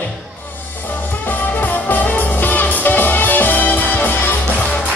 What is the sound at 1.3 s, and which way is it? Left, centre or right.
Music, left.